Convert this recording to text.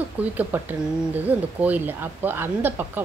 குவிக்கப்பட்டிருந்தது அந்த கோயிலில். அப்போ அந்த பக்கம்.